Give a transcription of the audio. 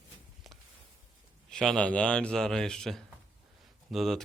Siana dać, zaraz jeszcze dodatkowo.